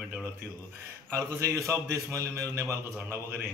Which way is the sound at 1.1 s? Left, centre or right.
Right.